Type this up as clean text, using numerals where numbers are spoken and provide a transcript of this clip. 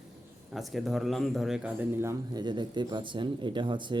আজকে ধরলাম, ধরে কাঁধে নিলাম। এই যে দেখতেই পাচ্ছেন, এটা হচ্ছে।